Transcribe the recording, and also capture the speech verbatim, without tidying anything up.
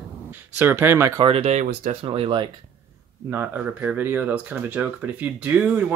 So repairing my car today was definitely like not a repair video. That was kind of a joke. But if you do